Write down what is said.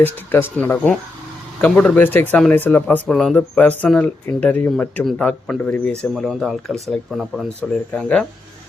Based test நடக்கும். Computer based எக்ஸாமினேஷனில் pass பண்ண வந்து பர்சனல் இன்டர்வியூ மற்றும் டாக்குமெண்ட் வெரிஃபிகேஷன் மூலம் வந்து ஆட்கள் செலக்ட் பண்ணப்படும்னு சொல்லியிருக்காங்க.